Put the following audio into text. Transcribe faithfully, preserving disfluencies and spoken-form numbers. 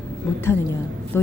못하느냐.